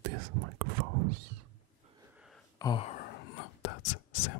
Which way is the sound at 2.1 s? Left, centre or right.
Centre.